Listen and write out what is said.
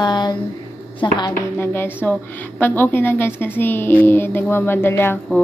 Saka harina guys. So, pag okay na guys, kasi nagmamadali ako.